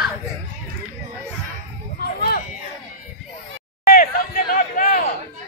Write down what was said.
São 19 lá, ó.